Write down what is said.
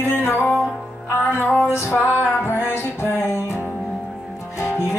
Even though I know this fire brings me pain. Even